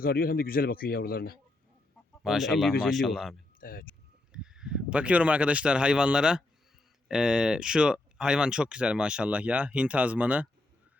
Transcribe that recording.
Çıkarıyor hem de güzel bakıyor yavrularına. Onun da en Maşallah büyük özelliği o. maşallah abi. Evet. Bakıyorum arkadaşlar hayvanlara. Şu hayvan çok güzel maşallah ya. Hint azmanı.